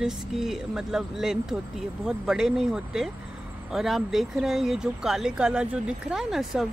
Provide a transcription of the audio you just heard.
इसकी मतलब लेंथ होती है, बहुत बड़े नहीं होते। और आप देख रहे हैं ये जो काले काला जो दिख रहा है ना सब।